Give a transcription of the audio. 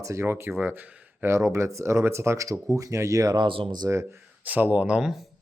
Років робиться так, що кухня є разом з салоном.